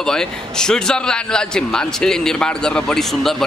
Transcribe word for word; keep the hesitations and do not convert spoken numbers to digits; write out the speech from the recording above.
भएँ। स्विजरल्यान्डलाई चाहिँ मान्छेले निर्माण गरेर बढी सुन्दर।